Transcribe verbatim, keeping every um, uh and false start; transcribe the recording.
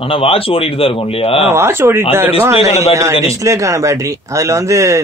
ஆனா வாட்ச் ஓடிட்டு தான் இருக்கும் இல்லையா? வாட்ச் ஓடிட்டு தான் இருக்கும். டிஸ்பிளேக்கான பேட்டரி தனி. டிஸ்பிளேக்கான பேட்டரி அதுல வந்து.